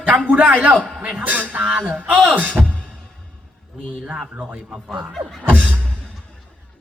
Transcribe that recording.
จำกูได้แล้ว แม่ทัพมนตาเหรอ เออ มีลาบลอยมาฝาก